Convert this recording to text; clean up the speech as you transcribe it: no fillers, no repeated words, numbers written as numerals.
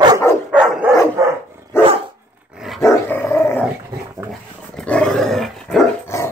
(no speech)